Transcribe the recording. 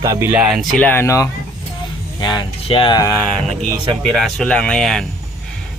Kabilaan sila, ano? Yan, siya, nag-iisang piraso lang, ayan.